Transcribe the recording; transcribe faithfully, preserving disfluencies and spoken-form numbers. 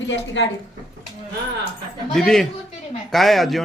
दीदी, काय आज जेवण?